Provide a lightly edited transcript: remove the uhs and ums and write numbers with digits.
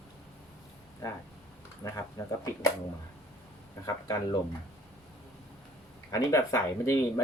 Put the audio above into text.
ได้ นะครับ แล้วก็ปิดลงมานะครับกันลม อันนี้แบบใสมันจะมี